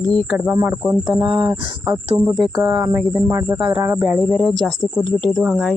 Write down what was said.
ಕಡ್ಬ ಮಾಡ್ಕೊತನ ಅದು ತುಂಬಬೇಕು, ಆಮ್ಯಾಗ ಇದನ್ನು ಮಾಡ್ಬೇಕು. ಅದ್ರಾಗ ಬ್ಯಾಳೆ ಬೇರೆ ಜಾಸ್ತಿ ಕುದ್ಬಿಟ್ಟಿದ್ವು, ಹಾಗಾಗಿ.